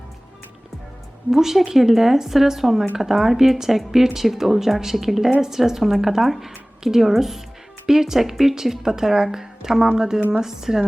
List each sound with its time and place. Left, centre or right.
1.3 s speech: centre